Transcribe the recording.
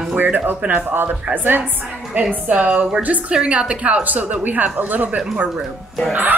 Where to open up all the presents. And so we're just clearing out the couch so that we have a little bit more room.